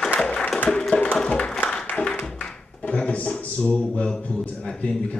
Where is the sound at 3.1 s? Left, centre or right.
Left.